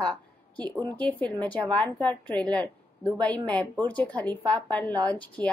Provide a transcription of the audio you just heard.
कि उनकी फिल्म जवान का ट्रेलर दुबई में बुर्ज खलीफा पर लॉन्च किया।